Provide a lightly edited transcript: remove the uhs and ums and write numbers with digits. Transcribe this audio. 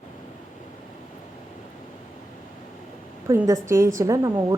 இப்போ இந்த ஸ்டேஜில் நம்ம ஒரு